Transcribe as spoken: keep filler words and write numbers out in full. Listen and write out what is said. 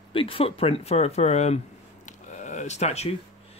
Big footprint for, for um, a statue.